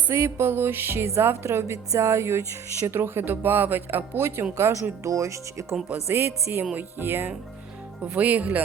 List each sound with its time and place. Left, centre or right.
0.1 s speech: right
1.0 s a woman's voice: right
2.8 s speech: right
4.5 s speech: right
6.1 s speech: right
6.7 s speech: right
8.0 s speech: right